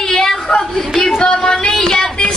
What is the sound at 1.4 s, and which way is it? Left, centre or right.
Child singing, left.